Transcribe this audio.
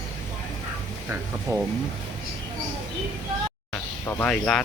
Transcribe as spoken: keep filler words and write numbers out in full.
อ่ะครับผม อ่ะต่อมาอีกร้าน